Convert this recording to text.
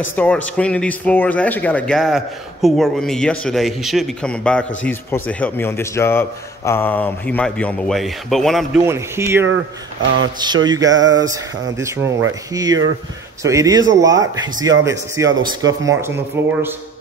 Start screening these floors. I actually got a guy who worked with me yesterday. He should be coming by because he's supposed to help me on this job. He might be on the way. But what I'm doing here, show you guys this room right here. So it is a lot. You see all that? See all those scuff marks on the floors?